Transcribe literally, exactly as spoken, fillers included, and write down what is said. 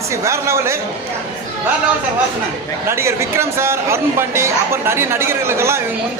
வேற லெவலு, வேற level sir வாசனை. நடிகர் விக்ரம் சார், அருண் பாண்டி, அப்புறம் நிறைய நடிகர்களுக்கெல்லாம் இவங்க வந்து.